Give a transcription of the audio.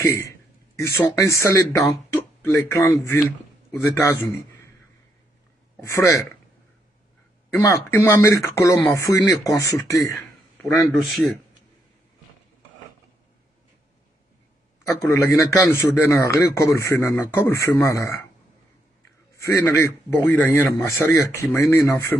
Ils sont installés dans toutes les grandes villes aux États-Unis. Mon frère, i mu Amérique kolonma fo i nee consulter pour un dossier. A kolon Laginɛka nu so dɛnnaxɛ, a xiri kɔbiri fe nan na, kɔbiri fe mu a ra. Fe naxee bɔxi raɲɛrɛma sariya ki ma, i nee nan fe.